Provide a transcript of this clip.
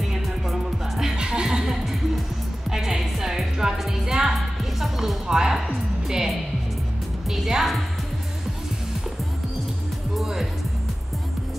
In the bottom of that. Okay, so drive the knees out, hips up a little higher. There. Knees out. Good.